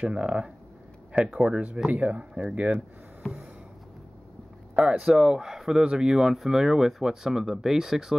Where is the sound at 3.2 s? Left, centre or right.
Centre.